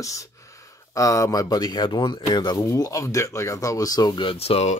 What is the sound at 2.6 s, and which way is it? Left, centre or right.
Speech, left.